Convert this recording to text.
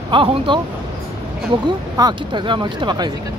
あ、本当？僕？あ、切った、あ、まあ、切ったばっかりで。